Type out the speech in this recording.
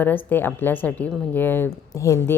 तरच ते आपल्यासाठी म्हणजे हेल्दी.